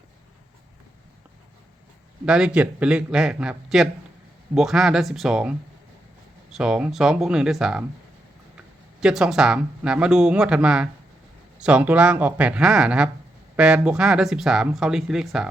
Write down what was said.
ได้เลข7เป็นเลขแรกนะครับ7บวก5ได้12 2 2บวก1ได้3 7 2 3นะมาดูงวดถัดมา 2 ตัวล่างออก 8 5 นะครับ8บวก5ได้13 เข้าเลขที่เลข